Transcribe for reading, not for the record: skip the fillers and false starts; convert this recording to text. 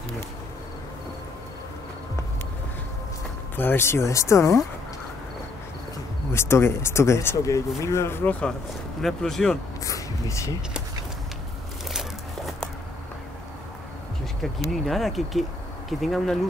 Puede haber sido esto, ¿no? ¿O esto qué es? Esto que ilumina una luz roja, una explosión. Sí. Tío, es que aquí no hay nada que tenga una luz.